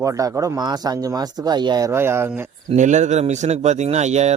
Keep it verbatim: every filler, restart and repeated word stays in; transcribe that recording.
போட்டால் கூட மாதம் அஞ்சு மாதத்துக்கு ஐயாயிரம் ரூபாய் ஆகுங்க. நெல் இருக்கிற மிஷினுக்கு பார்த்தீங்கன்னா ஐயாயிரம்.